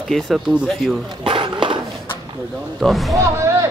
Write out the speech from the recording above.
Esqueça tudo, fio. Top.